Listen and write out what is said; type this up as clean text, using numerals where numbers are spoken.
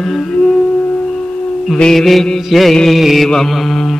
विविच्यैवं।